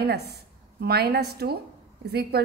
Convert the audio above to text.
Minus 2 is equal.